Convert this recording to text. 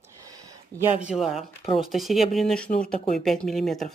Я взяла просто серебряный шнур, такой 5 миллиметров.